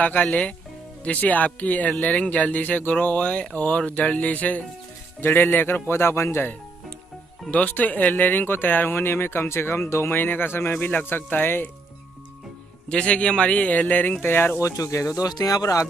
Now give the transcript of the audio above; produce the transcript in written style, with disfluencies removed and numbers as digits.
का ले, जिससे आपकी एयर लेयरिंग जल्दी से ग्रो होए और जल्दी से जड़ें लेकर पौधा बन जाए। दोस्तों एयर लेयरिंग को तैयार होने में कम से कम 2 महीने का समय भी लग सकता है। जैसे कि हमारी एयर लेयरिंग तैयार हो चुकी है। तो दोस्तों यहाँ पर आप